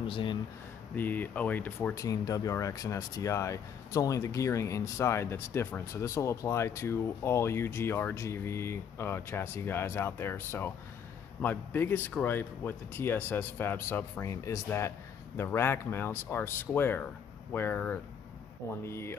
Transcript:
In the 08 to 14 WRX and STI. It's only the gearing inside that's different. So this will apply to all UGRGV chassis guys out there. So my biggest gripe with the TSSFab subframe is that the rack mounts are square, where on the